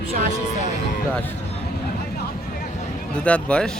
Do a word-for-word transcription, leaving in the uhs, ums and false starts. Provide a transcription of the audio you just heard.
দুশো আশি। দুদাঁত বয়স।